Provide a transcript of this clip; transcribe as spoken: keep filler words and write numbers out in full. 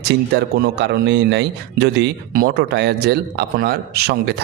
চিন্তার কোনো কারণেই নাই যদি মোটো টায়ার জেল আপনার সঙ্গে থাকে।